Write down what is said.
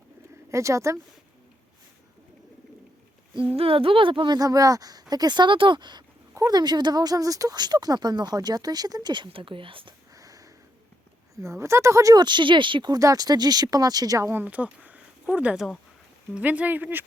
Wiecie o tym? No, długo zapamiętam, bo ja takie stado to... Kurde, mi się wydawało, że tam ze 100 sztuk na pewno chodzi, a tu 70 tego jest. No, bo to chodziło 30, kurde, a 40 ponad siedziało, no to... Kurde, to więcej niż